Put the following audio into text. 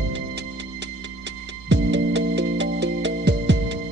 (no speech)